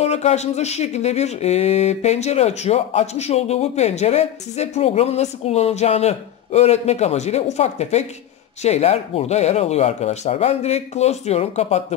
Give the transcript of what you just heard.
Sonra karşımıza şu şekilde bir pencere açıyor. Açmış olduğu bu pencere size programın nasıl kullanılacağını öğretmek amacıyla ufak tefek şeyler burada yer alıyor arkadaşlar. Ben direkt close diyorum, kapattım.